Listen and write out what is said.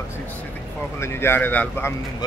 Si foofu la ñu jaaree daal ba am ndimbal.